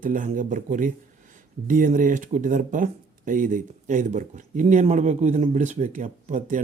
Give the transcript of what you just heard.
ಇಲ್ಲ, ಹಂಗೆ ಬರ್ಕೋರಿ. ಡಿ ಅಂದರೆ ಎಷ್ಟು ಕೊಟ್ಟಿದಾರಪ್ಪ? 5 ಐತಿ, 5 ಬರ್ಕೋರಿ. ಇನ್ನೇನು ಮಾಡಬೇಕು? ಇದನ್ನು ಬಿಡಿಸ್ಬೇಕು. 78.